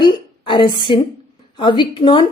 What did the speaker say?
அரசின் அவிக்னான்.